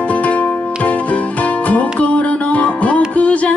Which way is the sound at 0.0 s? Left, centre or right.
Left.